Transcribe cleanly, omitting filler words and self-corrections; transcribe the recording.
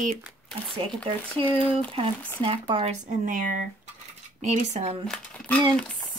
Let's see, I could throw two kind of snack bars in there, maybe some mints.